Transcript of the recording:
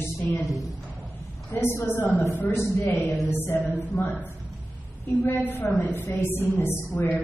Understanding. This was on the first day of the seventh month. He read from it facing the square.